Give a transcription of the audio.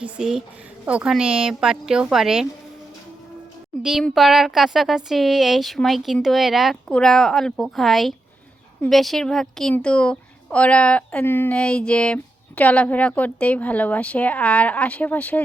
ওখানে পাড়তেও পারে। ডিম পাড়ার কাছাকাছি এই সময় কিন্তু এরা কুড়া অল্প খায়, বেশিরভাগ কিন্তু ওরা এই যে চলাফেরা করতেই ভালোবাসে। আর আশেপাশে।